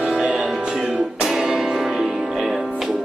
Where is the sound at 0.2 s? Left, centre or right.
Centre.